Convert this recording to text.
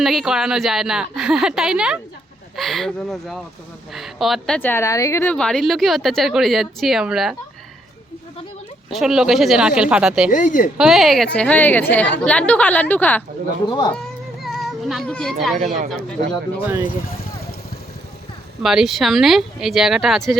নাকি করানো যায় না, তাই না? অত্যাচার, আর এখানে বাড়ির লোকই অত্যাচার করে যাচ্ছি আমরা। আসল লোক এসেছে নারকেল ফাটাতে। হয়ে গেছে, হয়ে গেছে। লাড্ডু খা, লাড্ডু খা। বাড়ির সামনে এই জায়গাটা আছে।